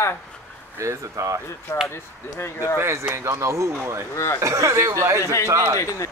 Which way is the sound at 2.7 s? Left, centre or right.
Right.